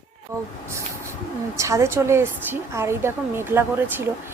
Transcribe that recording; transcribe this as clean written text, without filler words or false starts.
তো ছাদে চলে এসেছি। আর এই দেখো মেঘলা করেছিল।